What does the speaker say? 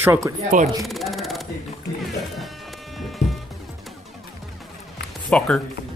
Chocolate fudge. Fucker.